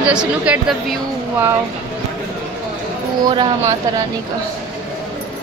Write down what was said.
Just look at the view, wow. वो रहा माता रानी का।